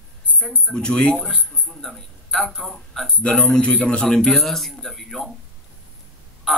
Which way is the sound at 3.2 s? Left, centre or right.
Left.